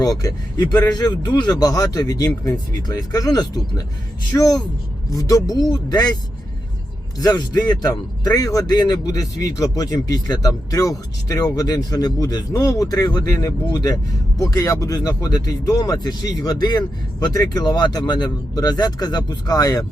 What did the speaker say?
Роки і пережив дуже багато відімкнень світла. І скажу наступне, що в добу десь завжди там 3 години буде світло, потім після там 3-4 годин, що не буде, знову 3 години буде. Поки я буду знаходитись вдома, це 6 годин, по 3 кВт в мене розетка запускає.